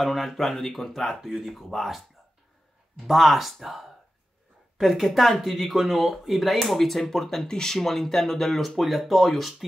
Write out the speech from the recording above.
Un altro anno di contratto, io dico basta, basta, perché tanti dicono Ibrahimovic è importantissimo all'interno dello spogliatoio,